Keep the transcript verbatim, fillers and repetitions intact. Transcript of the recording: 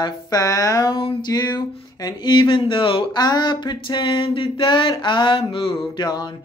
I found you, and even though I pretended that I moved on.